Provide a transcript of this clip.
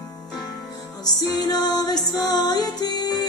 On sinove svoje ti.